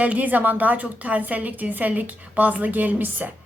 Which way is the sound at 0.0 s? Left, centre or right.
Right.